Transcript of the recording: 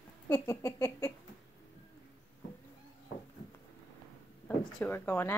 Those two are going